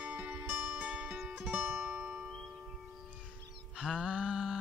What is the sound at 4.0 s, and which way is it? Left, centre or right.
Mantra, centre.